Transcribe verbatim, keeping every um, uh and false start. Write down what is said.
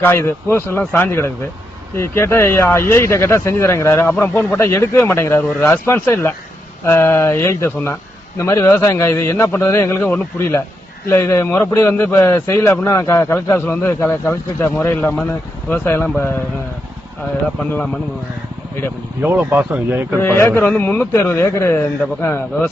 காயுது, post எல்லாம் சாஞ்சு கிடக்குது. இது கேட்டால் ஏகிட்ட கேட்டால் செஞ்சு தரேங்கிறாரு. அப்புறம் போன் போட்டால் எடுக்கவே மாட்டேங்கிறாரு. ஒரு ரெஸ்பான்ஸே இல்லை. ஏகிட்ட சொன்னா இந்த மாதிரி விவசாயம் காயுது, என்ன பண்றதுன்னு எங்களுக்கு ஒன்றும் புரியல. இல்லை, இது முறைப்படி வந்து இப்போ செய்யல அப்படின்னா க- கலெக்டர் ஆஃபீஸில் வந்து கல கலெக்டர்கிட்ட முறை இல்லாமன்னு விவசாயம்லாம் இப்போ ஏதாவது பண்ணலாமான்னு ஐடியா பண்ணி. எவ்வளவு பாசம் ஏக்கர்? ஏக்கர் வந்து முந்நூற்றி அறுபது ஏக்கர் இந்த பக்கம் விவசாயம்.